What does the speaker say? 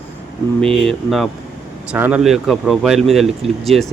మీ నా ఛానల్ యొక్క ప్రొఫైల్ మీద క్లిక్ చేస్తే.